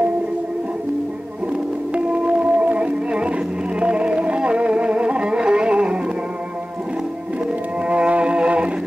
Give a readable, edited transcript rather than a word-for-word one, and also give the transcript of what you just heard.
(no speech)